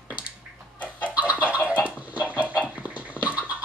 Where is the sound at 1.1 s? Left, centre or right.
Right.